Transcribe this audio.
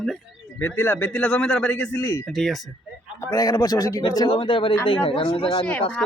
বেতিলা বেতিলা জমিদার বাড়ি গেছিলি? ঠিক আছে। আপনারা এখানে বসে বসে কি করছেন? বেতিলা জমিদার বাড়ি দেখে, কারণ ওই জায়গায় আমি কাজ।